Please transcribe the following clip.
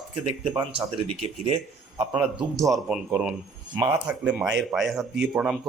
দেখতে পান, চাঁদের দিকে ফিরে আপনারা দুগ্ধ অর্পণ করুন। মা থাকলে মায়ের পায়ে হাত দিয়ে প্রণাম।